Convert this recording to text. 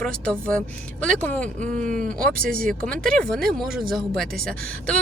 Просто в великому обсязі коментарів вони можуть загубитися. То ви